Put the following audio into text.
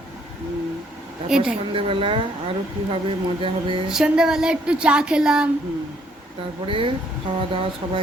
তারপর এটাই। সন্ধেবেলা আরও কি হবে, মজা হবে? সন্ধ্যাবেলা একটু চা খেলাম। তারপরে খাওয়া দাওয়া সবাই।